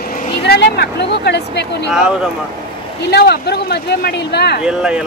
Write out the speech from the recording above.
ಇದ್ರಲ್ಲೇ ಮಕ್ಳಿಗೂ ಕಳಿಸ್ಬೇಕು ನೀವು. ಹೌದಮ್ಮ. ಇಲ್ಲ ಒಬ್ರಿಗೂ ಮದ್ವೆ ಮಾಡಿಲ್ವಾ? ಇಲ್ಲ.